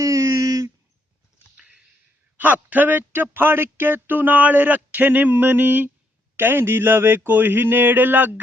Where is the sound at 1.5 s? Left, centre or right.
Centre.